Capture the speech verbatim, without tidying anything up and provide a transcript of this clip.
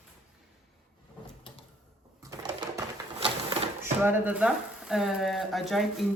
Şu arada da e, acayip ince.